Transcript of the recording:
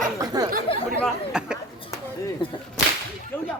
முடியுமா? எப்படியா?